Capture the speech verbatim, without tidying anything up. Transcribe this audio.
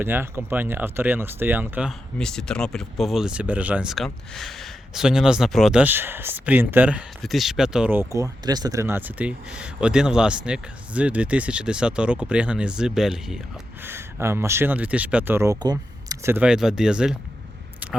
Дня, компанія «Авторинок», стоянка в місті Тернопіль по вулиці Бережанська. Сьогодні у нас на продаж Спринтер дві тисячі п'ятого року, триста тринадцятий, один власник, з дві тисячі десятого року, пригнаний з Бельгії. Машина дві тисячі п'ятого року, це два і два дизель.